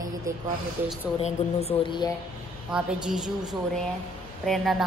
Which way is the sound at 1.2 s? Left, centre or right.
Centre.